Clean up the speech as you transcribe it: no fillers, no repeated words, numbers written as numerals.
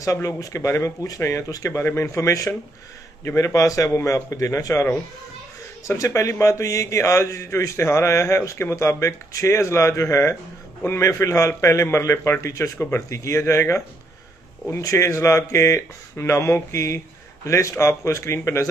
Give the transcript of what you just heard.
सब लोग उसके बारे में पूछ रहे हैं, तो उसके बारे में इंफॉर्मेशन जो मेरे पास है वो मैं आपको देना चाह रहा हूँ। सबसे पहली बात तो ये कि आज जो इश्तहार आया है उसके मुताबिक 6 अजला जो है उनमें फ़िलहाल पहले मरहले पर टीचर्स को भर्ती किया जाएगा। उन 6 अजला के नामों की लिस्ट आपको स्क्रीन पर नज़र।